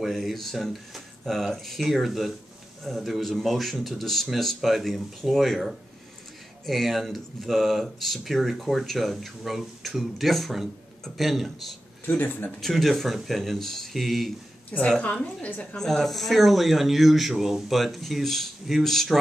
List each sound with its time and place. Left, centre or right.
0.0 s speech: centre
12.2 s speech: left
12.5 s speech: centre
15.7 s speech: centre